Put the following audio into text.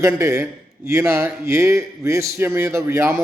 ఎందుకంటే ఈయన ఏ వేశ్య మీద వ్యామోహం.